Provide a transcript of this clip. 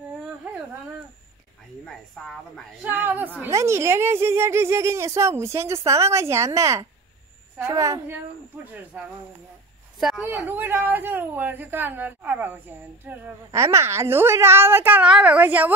嗯，还有啥呢？哎呀妈，沙子买沙子水。那你零零星星这些给你算5000，就3万块钱呗，是吧？ 3万块钱不止3万块钱。对，芦荟渣就是我就干了200块钱，这是。哎呀妈，芦荟渣子干了200块钱，我。